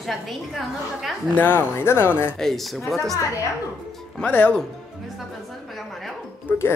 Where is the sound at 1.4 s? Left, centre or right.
Left.